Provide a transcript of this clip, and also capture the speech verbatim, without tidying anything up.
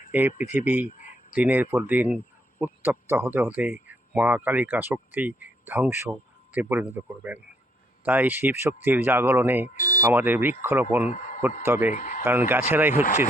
এই পৃথিবী দিনের পর দিন উত্তপ্ত হতে হতে মা কালিকা শক্তি ধ্বংসতে পরিণত করবেন। তাই শিব শক্তির জাগরণে আমাদের বৃক্ষরোপণ করতে হবে, কারণ গাছেরাই হচ্ছে।